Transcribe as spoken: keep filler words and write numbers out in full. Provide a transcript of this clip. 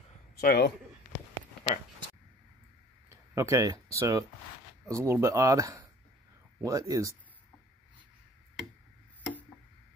So, all right. Okay, so that was a little bit odd. What is...